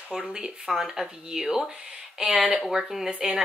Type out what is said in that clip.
Totally Fond of You, and working this in.